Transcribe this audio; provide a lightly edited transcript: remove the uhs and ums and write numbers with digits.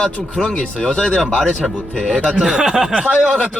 좀 그런 게 있어. 여자애들이랑 말을 잘 못해. 애가 좀 사회화가 좀.